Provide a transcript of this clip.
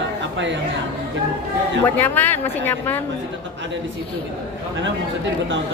Apa yang mungkin buat nyaman, masih nyaman, masih tetap ada di situ gitu. Karena maksudnya bertahun-tahun.